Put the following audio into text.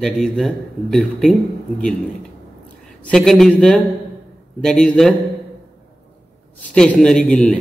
That is the drifting gillnet. Second is the, that is the stationary gillnet.